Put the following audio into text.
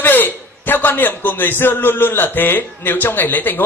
Vị, theo quan niệm của người xưa luôn luôn là thế, nếu trong ngày lễ thành hôn.